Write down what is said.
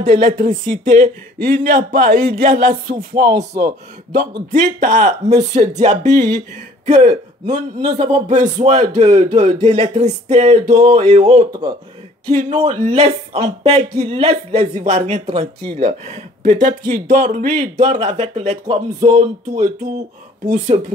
D'électricité, il n'y a pas, il y a la souffrance. Donc, dites à M. Diaby que nous, nous avons besoin d'électricité, d'eau et autres, qui nous laisse en paix, qui laisse les Ivoiriens tranquilles. Peut-être qu'il dort, lui, il dort avec les zones, tout et tout, pour se